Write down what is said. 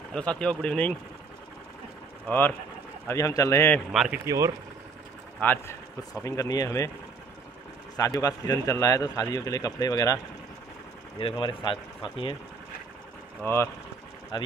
Hello साथियों, good evening. और अभी हम चल रहे हैं मार्केट की ओर। आज कुछ शॉपिंग करनी है हमें। शादियों का सीज़न चल रहा है तो शादियों के लिए कपड़े वगैरह। ये देखो हमारे साथी हैं। और अभी।